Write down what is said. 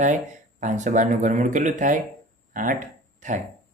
થાય? 512નું ઘનમૂળ કેટલું થાય? 8 થાય.